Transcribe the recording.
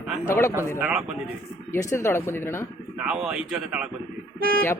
ತಗೊಳಕ್ ಬಂದಿದ್ದೀರಾ? ತಗೊಳಕ್ ಬಂದಿದ್ದೀವಿ. ಎಷ್ಟು ಜೊತೆ ತಗೊಳಕ್ ಬಂದಿದ್ರಣ್ಣ? ನಾವು 5 ಜೊತೆ ತಗೊಳಕ್ ಬಂದಿದ್ದೀವಿ. ಯಾವ?